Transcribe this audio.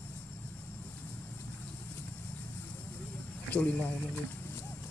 ចូលលីណាមកវិញ។